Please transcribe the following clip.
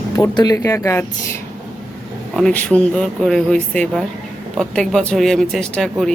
Portulaca গাছ অনেক সুন্দর করে হয়েছে এবার। প্রত্যেক বছরই আমি চেষ্টা করি।